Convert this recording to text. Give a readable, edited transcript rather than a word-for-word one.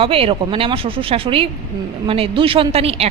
হবে এরকম। মানে আমার শ্বশুর শাশুড়ি মানে দুই সন্তানই।